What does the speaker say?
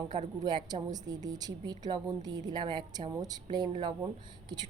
লঙ্কার গুঁড়ো 1 চামচ দিয়ে দিয়েছি, বিট লবণ দিয়ে দিলাম 1 চামচ, প্লেন লবণ কিছু।